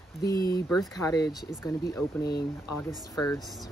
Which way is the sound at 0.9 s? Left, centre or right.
Centre.